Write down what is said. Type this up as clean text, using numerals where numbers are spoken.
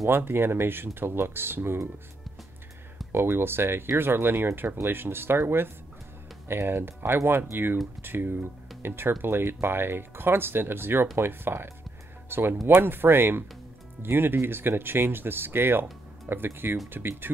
Want the animation to look smooth. Well, we will say, here's our linear interpolation to start with, and I want you to interpolate by a constant of 0.5. So in one frame, Unity is going to change the scale of the cube to be